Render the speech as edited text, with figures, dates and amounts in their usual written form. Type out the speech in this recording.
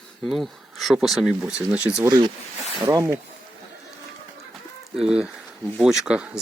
Ну, що по самій боці? Значить, зварив раму, бочка.